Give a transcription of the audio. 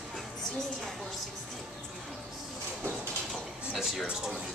64, 60 euros. That's euros, 200.